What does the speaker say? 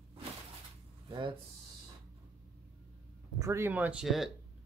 That's pretty much it.